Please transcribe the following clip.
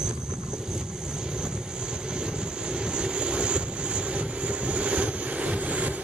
(no speech)